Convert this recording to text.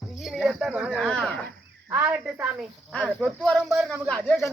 ஆகட்டும் சாமி. சொத்து வரும் பாரு நமக்கு அதே.